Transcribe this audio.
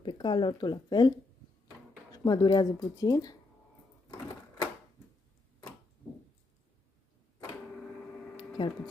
Pe Color, tot la fel. Și acum durează puțin. Chiar puțin.